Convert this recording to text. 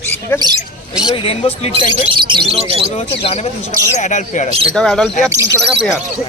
ঠিক আছে? এগুলো রেনবো স্প্লিট টাইপের, এগুলো পড়বে হচ্ছে যা নেবে 300 টাকা করে, অ্যাডাল্ট পেয়ার আছে। এটাও অ্যাডাল্ট পেয়ার, 300 টাকা পেয়ার।